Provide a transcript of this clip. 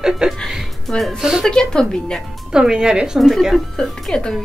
まあ、その時はトンビになる。トンビになる、その時は。その時はトンビ。